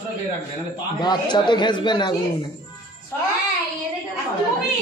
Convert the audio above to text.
বাচ্চা তো ঘেঁষবে না মনে। তুমি।